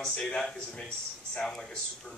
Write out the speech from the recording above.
To say that because it makes it sound like a super